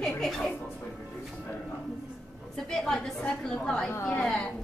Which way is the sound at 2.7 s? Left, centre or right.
Centre.